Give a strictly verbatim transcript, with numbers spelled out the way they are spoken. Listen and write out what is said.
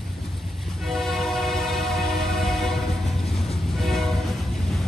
(no speech)